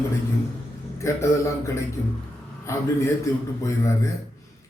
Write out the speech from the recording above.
கிடைக்கும், கேட்டதெல்லாம் கிடைக்கும் அப்படின்னு ஏற்றி விட்டு போயிடுறாரு.